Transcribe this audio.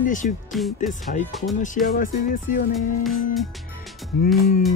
で出勤って最高の幸せですよね。